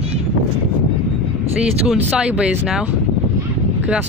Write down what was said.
See, it's going sideways now. Because that's